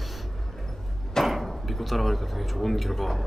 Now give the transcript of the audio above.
믿고 따라가니까 되게 좋은 결과.